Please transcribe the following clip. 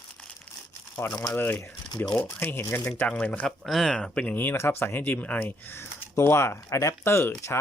ถอดออกมาเลย เดี๋ยวให้เห็นกันจังๆเลยนะครับ เป็นอย่างนี้นะครับสาย HDMI ตัวอะแดปเตอร์ชา